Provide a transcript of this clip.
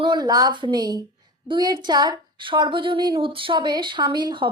লাভ নেই। 2-4, সর্বজনীন উৎসবে সামিল।